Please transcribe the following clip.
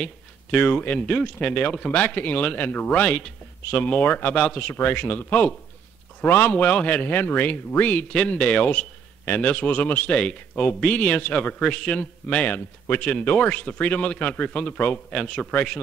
To induce Tyndale to come back to England and to write some more about the suppression of the Pope. Cromwell had Henry read Tyndale's, and this was a mistake, Obedience of a Christian Man, which endorsed the freedom of the country from the Pope and suppression.